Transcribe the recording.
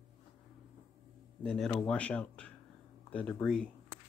Then it'll wash out the debris.